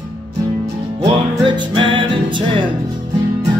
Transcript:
One rich man in 10.